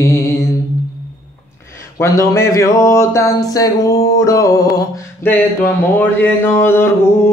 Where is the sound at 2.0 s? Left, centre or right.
Centre.